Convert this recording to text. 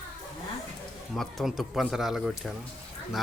మొత్తం తుప్పంత రాలగొట్టాను.